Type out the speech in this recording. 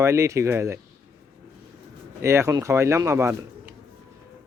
খাওয়াইলেই ঠিক হয়ে যায়। এই এখন খাওয়াইলাম আবার।